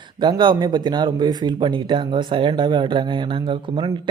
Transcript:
கங்காவுமே பார்த்தீங்கன்னா ரொம்பவே ஃபீல் பண்ணிக்கிட்டு அங்கே சைலண்டாகவே ஆடுறாங்க. ஏன்னா அங்கே குமரன் கிட்ட.